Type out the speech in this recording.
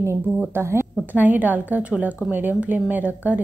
नींबू होता है उतना ही डालकर चूल्हा को मीडियम फ्लेम में रखकर।